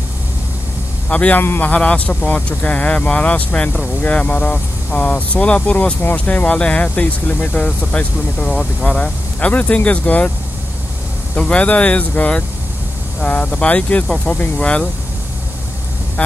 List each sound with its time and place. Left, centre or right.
1.0 s a man's voice: left
1.4 s a man's voice: left
1.7 s speech: left
11.5 s speech: left